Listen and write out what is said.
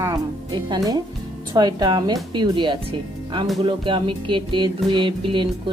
আম, এখানে 6টা আমের পিউরি আছে। আমগুলোকে আমি কেটে ধুয়ে ব্লেন্ড করে।